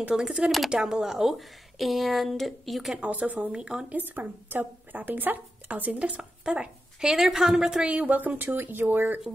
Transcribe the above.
The link is going to be down below, and you can also follow me on Instagram. So with that being said, I'll see you in the next one. Bye bye. Hey there, pile number 3. Welcome to your